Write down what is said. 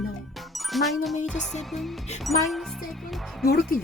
Minor major 7, minor 7 요렇게.